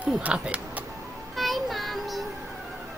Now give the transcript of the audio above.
Ooh, hop it. Bye, Mommy.